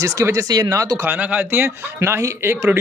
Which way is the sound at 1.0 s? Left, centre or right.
Right.